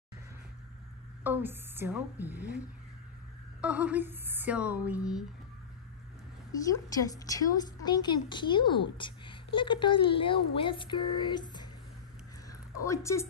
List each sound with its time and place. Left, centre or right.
1.2 s speech: centre
3.6 s speech: centre
6.7 s a woman's voice: centre
12.8 s a woman's voice: centre